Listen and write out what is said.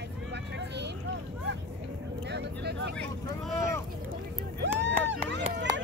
We watch our team. Now let's go take it.